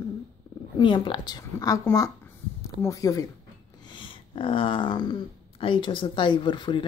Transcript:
Mie îmi place. Acum, cum o fi eu vin. Aici o să tai vârfurile.